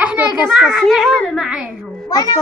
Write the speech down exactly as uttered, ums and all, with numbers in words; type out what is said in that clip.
إحنا يا جماعة هنعمل معاهم. وأنا.